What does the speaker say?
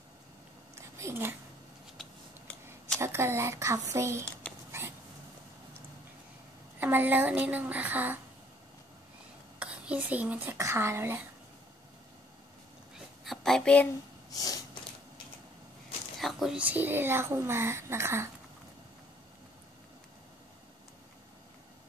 เป็นไง ช็อกโกแลตคาเฟ่ แต่มันเลอะนิดนึงนะคะ ก็มีสีมันจะขาดแล้วแหละ ต่อไปเป็น ลากุชิริลาคุมะนะคะ